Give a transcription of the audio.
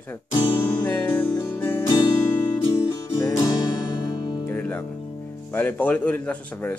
Ganun lang. Bale, paulit-ulit lang siya sa verse.